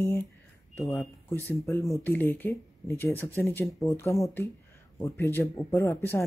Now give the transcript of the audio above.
है तो आप कोई सिंपल मोती लेके नीचे, सबसे नीचे पोत का मोती, और फिर जब ऊपर वापस आना।